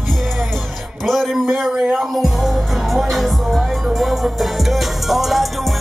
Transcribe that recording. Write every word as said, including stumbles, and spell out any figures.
Yeah, Bloody Mary, I'm the one with the money, so I ain't the one with the gun. All I do is.